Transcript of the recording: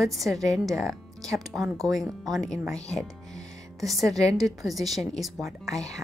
Surrender kept on going on in my head. The surrendered position is what I have.